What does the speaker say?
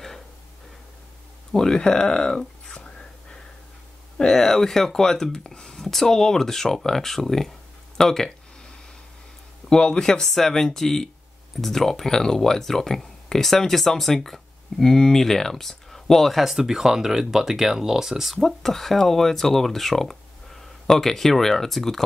What do we have? Yeah, we have quite a... It's all over the shop, actually. Okay. Well, we have 70... It's dropping. I don't know why it's dropping. Okay, 70 something milliamps. Well, it has to be 100, but again, losses. What the hell? Why it's all over the shop? Okay, here we are. It's a good